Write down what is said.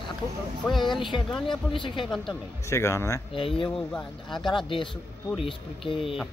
Foi ele chegando e a polícia chegando também. Chegando, né? E eu agradeço por isso, porque...